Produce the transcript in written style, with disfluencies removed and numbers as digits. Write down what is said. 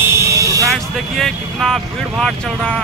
तो फ्रेंड्स देखिए कितना भीड़ भाड़ चल रहा।